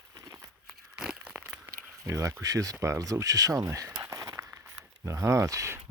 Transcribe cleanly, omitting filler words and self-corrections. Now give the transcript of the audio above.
I Lakuś jest bardzo ucieszony. No chodź.